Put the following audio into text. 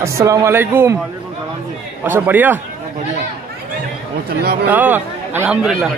अस्सलाम वालेकुम। और सब बढ़िया? बढ़िया। और चल रहा है? हाँ अल्हम्दुलिल्लाह।